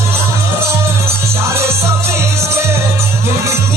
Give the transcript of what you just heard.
420 के गिरगिट।